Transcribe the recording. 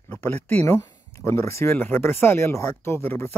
Los palestinos, cuando reciben las represalias, los actos de represalia,